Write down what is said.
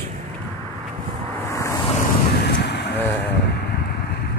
Oh.